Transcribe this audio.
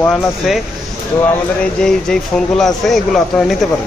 1 আছে। তো আমাদের এই যেই ফোনগুলো আছে এগুলো আপনারা নিতে পারেন।